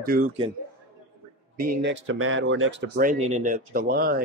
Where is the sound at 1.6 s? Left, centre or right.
Centre.